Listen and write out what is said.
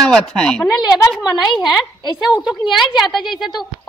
आवत हैं। अपने लेवल के मनई है, ऐसे उठुक नहीं आ जाता जैसे तू।